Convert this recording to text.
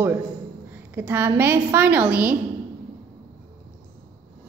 그 다음에 finally.